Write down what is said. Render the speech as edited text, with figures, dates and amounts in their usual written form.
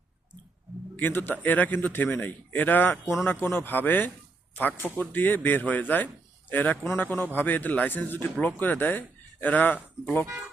কিন্তু এরা কিন্তু থেমে নাই। এরা কোনো না কোনোভাবে ফাঁক ফোকর দিয়ে বের হয়ে যায়। এরা কোনো না কোনোভাবে এদের লাইসেন্স যদি ব্লক করে দেয়, এরা ব্লক।